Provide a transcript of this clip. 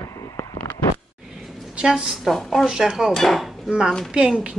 Ciasto orzechowe mam pięknie.